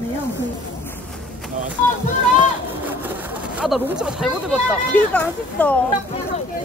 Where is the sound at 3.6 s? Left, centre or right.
Centre.